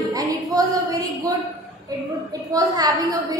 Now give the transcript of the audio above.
And it was a very good, it was having a very